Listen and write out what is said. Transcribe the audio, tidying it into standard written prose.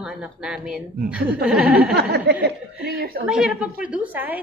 Anak namin. 3 years old. Mahirap mag-produce, ah.